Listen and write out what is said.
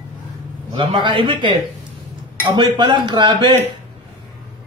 Walang makaimik eh. Amoy pa lang, grabe.